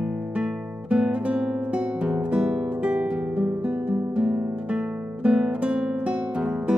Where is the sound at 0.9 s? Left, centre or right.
Right.